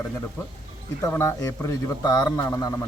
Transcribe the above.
തെരഞ്ഞെടുപ്പ് ഇത്തവണ ഏപ്രിൽ 26-നാണെന്നാണ്.